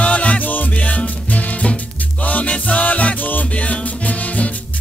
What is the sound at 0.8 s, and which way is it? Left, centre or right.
Music, left.